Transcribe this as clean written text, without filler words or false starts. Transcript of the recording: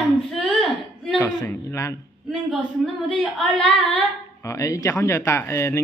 Xwb. 10 xeem 1 lab. 20 xeem no mus twb yog 2 lab. Ib co khaub ncaws tas.